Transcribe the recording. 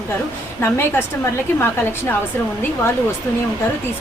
ఉంటారు. నమ్మే కస్టమర్లకి మా కలెక్షన్ అవసరం ఉంది, వాళ్ళు వస్తూనే ఉంటారు.